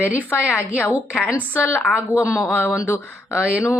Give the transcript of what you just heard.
Verify ಆಗಿ ಅವು cancel ಆಗುವ ಒಂದು ಏನು.